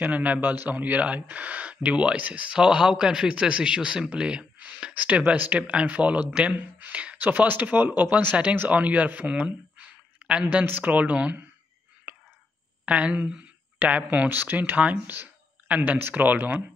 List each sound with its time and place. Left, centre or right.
0.0 s a man's voice: right
12.1 s a sound: right
12.8 s a man's voice: right